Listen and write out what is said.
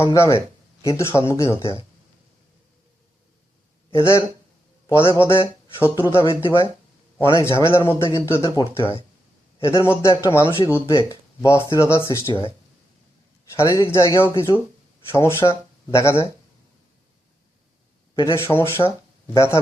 সংগ্রামের কিন্তু সম্মুখীন হতে হয়। এদের পদে পদে শত্রুতা বৃদ্ধি পায়, অনেক ঝামেলার মধ্যে কিন্তু এদের পড়তে হয়। এদের মধ্যে একটা মানসিক উদ্বেগ বা অস্থিরতার সৃষ্টি হয়। শারীরিক জায়গায়ও কিছু সমস্যা দেখা যায়, পেটের সমস্যা, ব্যথা।